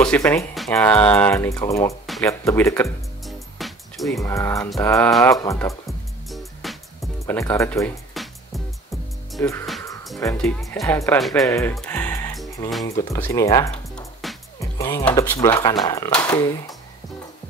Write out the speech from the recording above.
Eksklusif ini. Ya, nih kalau mau lihat lebih deket. Cuy, mantap, mantap. Bannya karet cuy. Duh, keren cuy. Keren, keren. Ini gue taruh sini ya. Ini ngadep sebelah kanan. Oke.